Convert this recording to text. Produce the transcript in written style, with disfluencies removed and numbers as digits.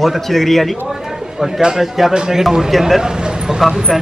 बहुत अच्छी लग रही है वाली। और क्या प्राइस रहेगा वुड के अंदर, और काफ़ी।